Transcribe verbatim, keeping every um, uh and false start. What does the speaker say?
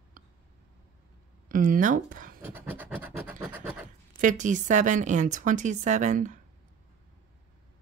Nope. fifty-seven and twenty-seven.